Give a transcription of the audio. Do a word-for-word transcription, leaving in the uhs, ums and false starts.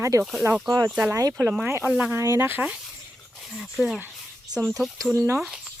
เดี๋ยวเราก็จะไลฟ์ผลไม้ออนไลน์นะคะ เพื่อสมทบทุนเนาะ